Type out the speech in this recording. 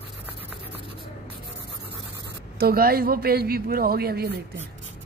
तो गाइस वो पेज भी पूरा हो गया, अब ये देखते हैं।